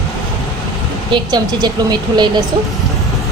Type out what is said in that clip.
1 ચમચી જેટલું મીઠું લઈ લઈશું.